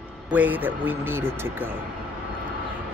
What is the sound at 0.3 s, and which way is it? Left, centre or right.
Speech, right.